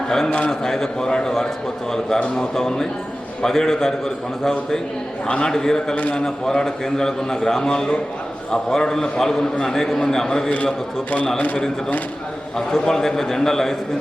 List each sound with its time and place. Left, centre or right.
0.3 s a man's voice: left
0.6 s a man's voice: centre
12.5 s a man's voice: centre